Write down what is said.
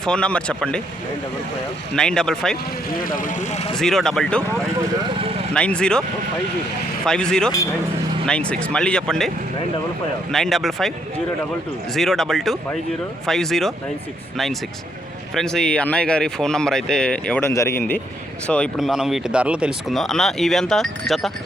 Phone number చెప్పండి. 955 955 022 022 90 50 50 96. మళ్ళీ చెప్పండి. 955 955 022 022 50 50 96. 96. ఫ్రెండ్స్, ఈ అన్నయ్య గారి ఫోన్ నెంబర్ అయితే ఇవ్వడం జరిగింది. సో ఇప్పుడు మనం వీటి ధరలు తెలుసుకుందాం. అన్న, ఇవెంత జత?